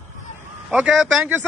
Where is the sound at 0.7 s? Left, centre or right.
Centre.